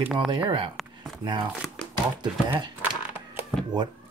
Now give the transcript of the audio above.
Getting all the air out. Now, off the bat, what